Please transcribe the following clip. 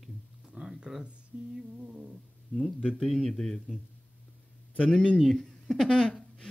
Ай, красиво. Ну, дитині де. Ну. Це не мені.